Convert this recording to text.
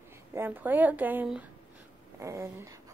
Then play a game and.